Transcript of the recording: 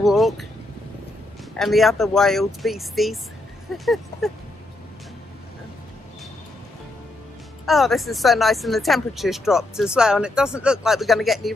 Walk and the other wild beasties. Oh, this is so nice, and the temperature's dropped as well, and it doesn't look like we're going to get any